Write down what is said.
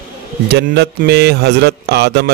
जन्नत में हज़रत आदम।